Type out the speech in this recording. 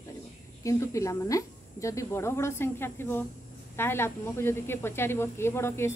କିନ୍ତୁ ପିଲାମାନେ, ଯଦି ବଡ଼ ବଡ଼ ସଂଖ୍ୟା ଥିବ, ତାହେଲେ ତୁମକୁ ଯଦି କିଏ ପଚାରିବ କିଏ ବଡ଼ କିଏ।